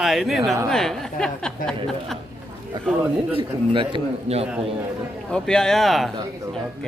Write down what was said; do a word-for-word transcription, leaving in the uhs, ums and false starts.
Ini nak ni. Aku nemu sih menacungnya Apollo. Oh, pihak ya. Okey.